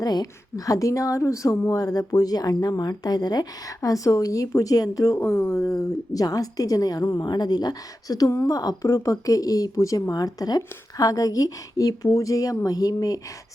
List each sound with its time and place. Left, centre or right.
0.0 s speech: left
3.8 s speech: left
5.2 s speech: left
7.3 s speech: left